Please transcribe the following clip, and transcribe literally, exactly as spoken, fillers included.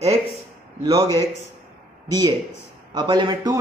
X log x dx. Upper limit two.